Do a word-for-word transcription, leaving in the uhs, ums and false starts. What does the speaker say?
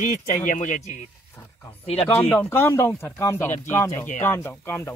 जीत चाहिए मुझे, जीत। Calm down, calm down sir, calm down, calm down, calm down, calm down.